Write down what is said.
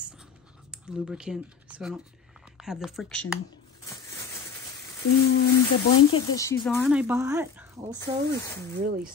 Lubricant so I don't have the friction. And the blanket that she's on, I bought also. It's really